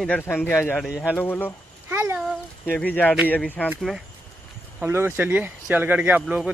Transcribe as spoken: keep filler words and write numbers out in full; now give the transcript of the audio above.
इधर संध्या जा रही है, हेलो बोलो। हेलो। ये भी जा रही है अभी साथ में। हम लोग चलिए चल करके आप लोगों को।